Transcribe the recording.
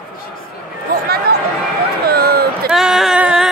Bon, maintenant on rencontre peut-être.